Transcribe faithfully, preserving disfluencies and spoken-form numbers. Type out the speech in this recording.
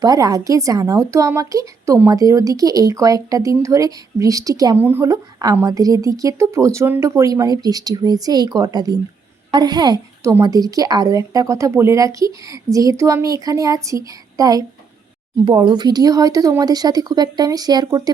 আগে জানাও তো আমাকে, তোমাদের ওদিকে এই কয়েকটা দিন ধরে বৃষ্টি কেমন হলো? আমাদের এদিকে তো প্রচণ্ড পরিমাণে বৃষ্টি হয়েছে এই কটা দিন। আর হ্যাঁ, তোমাদেরকে আরও একটা কথা বলে রাখি, যেহেতু আমি এখানে আছি তাই বড় ভিডিও হয়তো তোমাদের সাথে খুব একটা আমি শেয়ার করতে।